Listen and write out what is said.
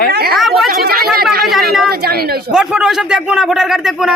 হ্যাঁ, বলছি, কোথায় থাকবে আমরা জানি না। ভোট ফোট ওইসব দেখবো না, ভোটার কার্ড দেখবো না।